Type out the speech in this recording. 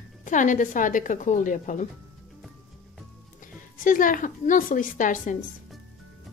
Bir tane de sade kakaolu yapalım. Sizler nasıl isterseniz.